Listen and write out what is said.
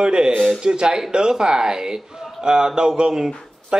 Để chữa cháy đỡ phải đầu gồng tay.